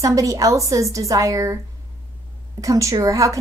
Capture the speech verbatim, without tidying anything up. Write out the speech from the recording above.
Somebody else's desire come true? Or how can